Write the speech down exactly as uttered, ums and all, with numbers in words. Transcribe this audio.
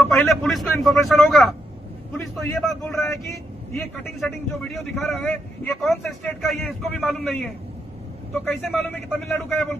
पहले पुलिस को इन्फॉर्मेशन होगा। पुलिस तो ये बात बोल रहा है कि ये कटिंग सेटिंग जो वीडियो दिखा रहा है, ये कौन से स्टेट का, ये इसको भी मालूम नहीं है। तो कैसे मालूम है कि तमिलनाडु का है बोल?